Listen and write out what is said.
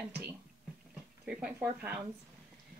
Empty. 3.4 pounds.